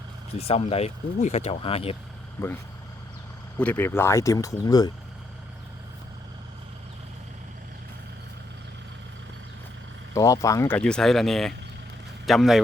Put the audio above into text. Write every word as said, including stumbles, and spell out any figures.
สิซ้ำใดอุ้ยเขาเจ้าหาเห็ดเบิ่ง อู้ได้แบบหลายเต็มถุงเลย ต่อฝังก็อยู่ไสล่ะแน่ จำได้。